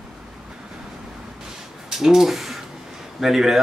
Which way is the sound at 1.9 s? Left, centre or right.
Centre.